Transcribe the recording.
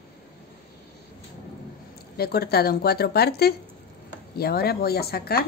Le he cortado en cuatro partes y ahora voy a sacar.